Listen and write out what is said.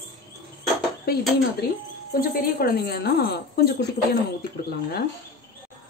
இப்போ இதே மாதிரி கொஞ்சம் பெரிய குழந்தைங்கன்னா கொஞ்சம் குட்டி குட்டியாக நம்ம ஊற்றி கொடுக்கலாங்க.